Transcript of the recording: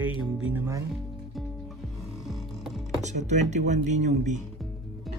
Okay, yung B naman. So 21 din yung B.